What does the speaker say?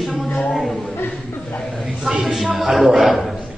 Sì, allora.